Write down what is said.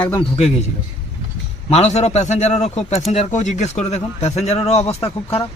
একদম ঢুকে গিয়েছিল। মানুষেরও, প্যাসেঞ্জারেরও খুব, প্যাসেঞ্জারকেও জিজ্ঞেস করে দেখুন, প্যাসেঞ্জারেরও অবস্থা খুব খারাপ।